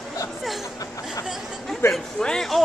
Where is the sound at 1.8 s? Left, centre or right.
Left.